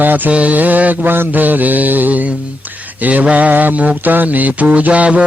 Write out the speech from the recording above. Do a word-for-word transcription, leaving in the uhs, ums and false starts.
સાથે એક બાંધે રે. એવા મુક્તની પૂજા.